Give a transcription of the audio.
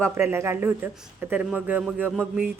वापरायला काढलं होतं. तर मग मग मग मी.